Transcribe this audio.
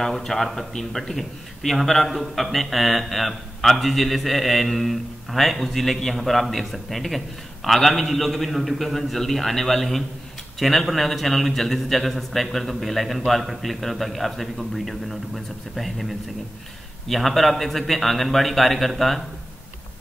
वो 4 पर 3 पर, ठीक है। तो यहाँ पर आप अपने आप जिस जिले से हैं उस जिले की यहाँ पर आप देख सकते हैं, ठीक है। आगामी जिलों के भी नोटिफिकेशन जल्दी आने वाले हैं। चैनल पर नए हो तो चैनल को जल्दी से जाकर सब्सक्राइब कर दो, बेल आइकन को ऑल पर क्लिक करो ताकि आप सभी को वीडियो के नोटिफिकेशन सबसे पहले मिल सके। यहाँ पर आप देख सकते हैं आंगनबाड़ी कार्यकर्ता।